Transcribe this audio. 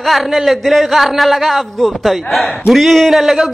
Qaarna la dilay, qaarna laga afduubtay, guryihiina laga.